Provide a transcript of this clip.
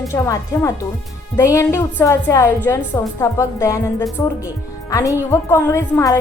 माध्यमातून दहीहंडी उत्सवाचे आयोजन संस्थापक दयानंद चोरगे आणि युवक काँग्रेस महाराष्ट्र.